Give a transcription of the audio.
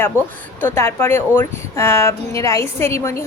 যাব। তো তারপরে ওর রাইস সেরিমনি।